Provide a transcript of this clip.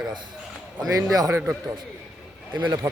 গাছ। আমি ইন্ডিয়া হার্টের ডক্টর MLA।